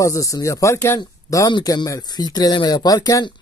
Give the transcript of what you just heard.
Fazlasını yaparken, daha mükemmel filtreleme yaparken.